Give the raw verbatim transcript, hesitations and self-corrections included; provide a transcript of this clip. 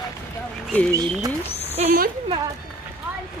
Eles. Um monte de mato.